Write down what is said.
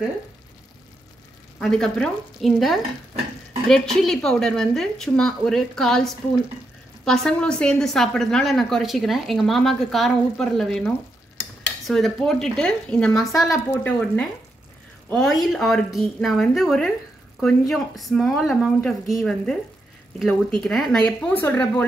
அதுக்கப்புறம் இந்த red chilli powder வந்து சும்மா ஒரு 1/4 ஸ்பூன். பசங்களும் சேர்ந்து சாப்பிட்றதுனால நான் குறைச்சிக்கிறேன். எங்கள் மாமாவுக்கு காரம் ஊப்பரில் வேணும். ஸோ இதை போட்டுட்டு இந்த மசாலா போட்ட உடனே oil R key, நான் வந்து ஒரு கொஞ்சம் small amount of key வந்து இதில் ஊற்றிக்கிறேன். நான் எப்பவும் சொல்கிற போல்.